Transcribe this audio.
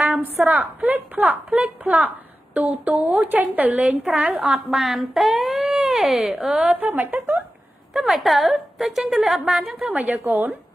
មស្រក់ភ្លេចផ្លក់ភ្លេចផ្លក់ទូទូចេញទៅលេងក្រៅអត់បានទេ។ អឺធ្វើម៉េចទៅកូន? ធ្វើម៉េចទៅ? ទៅចេញទៅលេងអត់បានចឹងធ្វើម៉េចទៅកូន?